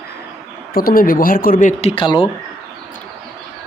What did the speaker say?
প্রথমে ব্যবহার করবে একটি কালো।